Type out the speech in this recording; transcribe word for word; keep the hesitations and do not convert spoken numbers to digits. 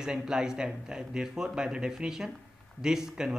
Implies that, that therefore by the definition this converges.